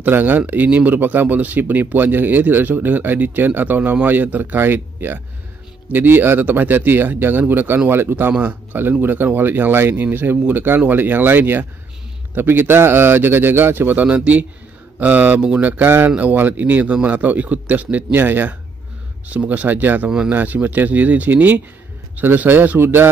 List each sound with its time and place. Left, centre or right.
0.0 s speech: right
20.1 s speech: centre
20.3 s speech: right